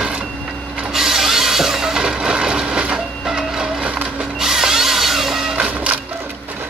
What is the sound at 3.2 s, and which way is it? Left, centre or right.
Printer, centre.